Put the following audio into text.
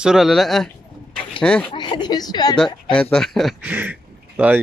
الصورة ولا لأ؟ ها؟ عادي مش فارقة. ده طيب.